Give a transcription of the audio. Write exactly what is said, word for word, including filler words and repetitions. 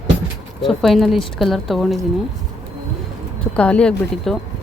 So finally ಇಷ್ಟು colour ತೊಗೊಂಡಿದ್ದೀನಿ. So ಖಾಲಿ ಆಗಿಬಿಟ್ಟಿತ್ತು.